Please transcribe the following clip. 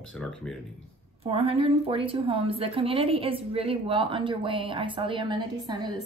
In our community. 442 homes. The community is really well underway. I saw the amenity center this